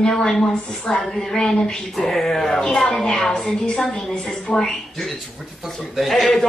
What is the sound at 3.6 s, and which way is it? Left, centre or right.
A woman's voice, centre.